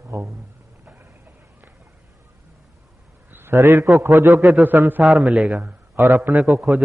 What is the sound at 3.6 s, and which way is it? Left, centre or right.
Speech, right.